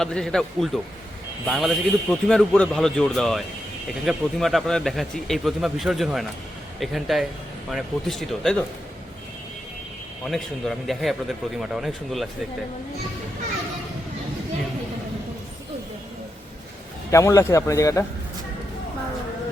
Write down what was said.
বাংলাদেশে সেটা উল্টো। বাংলাদেশে কিন্তু প্রতিমার উপরে ভালো জোর দেওয়া হয়। এখানকার প্রতিমাটা আপনাদের দেখাচ্ছি, এই প্রতিমা বিসর্জন হয় না, এখানটায় মানে প্রতিষ্ঠিত, তাই তো? অনেক সুন্দর, আমি দেখাই আপনাদের প্রতিমাটা, অনেক সুন্দর লাগছে দেখতে। কেমন লাগছে আপনার জায়গাটা?